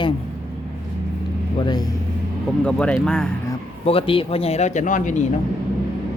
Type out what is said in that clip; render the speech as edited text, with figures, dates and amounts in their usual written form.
ง บ่ได้ ผมก็บ่ได้มานะครับ ปกติพ่อใหญ่เราจะนอนอยู่นี่เนาะ